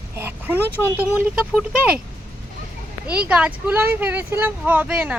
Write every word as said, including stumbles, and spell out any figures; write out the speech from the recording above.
এখনো চন্দ্রমল্লিকা ফুটবে? এই গাছগুলো আমি ভেবেছিলাম হবে না।